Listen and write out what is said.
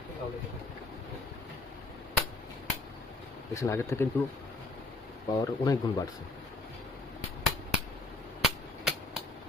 দেখছেন আগের থেকে কিন্তু পাওয়ার অনেক গুণ বাড়ছে।